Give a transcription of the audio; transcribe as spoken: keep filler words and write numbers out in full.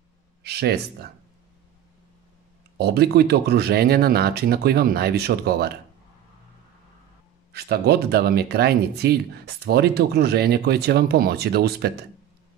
Šesta. Oblikujte okruženje na način na koji vam najviše odgovara. Šta god da vam je krajnji cilj, stvorite okruženje koje će vam pomoći da uspete.